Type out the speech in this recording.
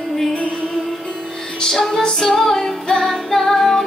你，想把所有烦恼。